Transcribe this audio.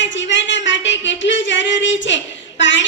જીવન માટે કેટલું જરૂરી છે. પાણી.